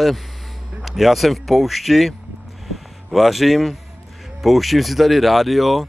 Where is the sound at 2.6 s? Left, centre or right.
Centre.